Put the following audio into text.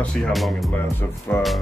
See how long it lasts. If